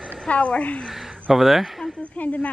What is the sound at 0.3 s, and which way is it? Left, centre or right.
Speech, left.